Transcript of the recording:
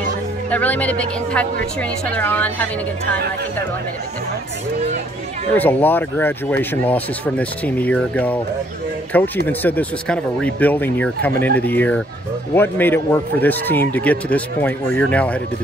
That really made a big impact. We were cheering each other on, having a good time, and I think that really made a big difference. There was a lot of graduation losses from this team a year ago. Coach even said this was kind of a rebuilding year coming into the year. What made it work for this team to get to this point where you're now headed to the